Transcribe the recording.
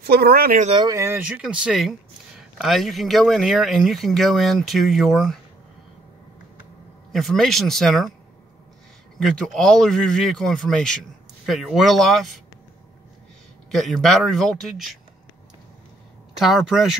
Flip it around here though, and as you can see, you can go in here and you can go into your information center, go through all of your vehicle information. You've got your oil life, got your battery voltage, tire pressure.